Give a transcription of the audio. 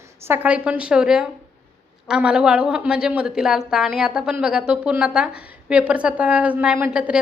सकाळी पण शौर्य आम्हाला वाळू म्हणजे मदतीला आलता आणि आता पण बघा तो पूर्ण आता वेपर्स आता नाही म्हटलं तरी.